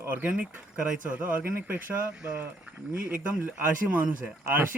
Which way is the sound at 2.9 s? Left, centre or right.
Right.